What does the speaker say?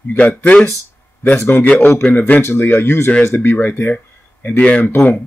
You got this that's going to get open eventually. A user has to be right there. And then boom.